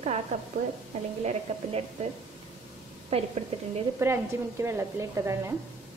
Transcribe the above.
കാ കപ്പ് അല്ലെങ്കിൽ അരക്കപ്പിന്റെ അടുത്ത് പരിപ്പെടുത്തിട്ടുണ്ട്. ഇതിപ്പോൾ ഒരു 5 മിനിറ്റ് വെള്ളത്തിലിട്ടതാണ്.